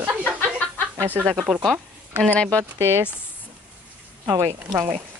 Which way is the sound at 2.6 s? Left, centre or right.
Right.